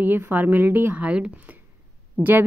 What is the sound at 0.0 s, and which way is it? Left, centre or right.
A woman's voice, right.